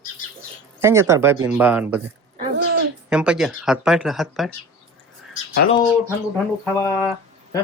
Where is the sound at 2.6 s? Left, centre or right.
Right.